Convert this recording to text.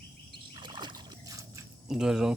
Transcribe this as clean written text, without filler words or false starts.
রং।